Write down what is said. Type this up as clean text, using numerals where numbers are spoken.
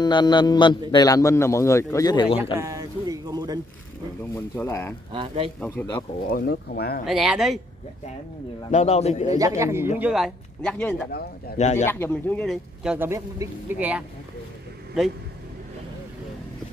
Anh Minh, đây là anh Minh nè mọi người, có giới thiệu hoàn cảnh. Xuống đi con mua đinh. Tôi mình số là à đi. Đâu sẽ đỡ cổ ôi nước không à. Đây nè đi. Đâu đâu đi dắt xuống dưới rồi. Dắt dưới. Dạ dạ. Dắt giùm mình xuống dưới đi cho tao biết ghe. Đi.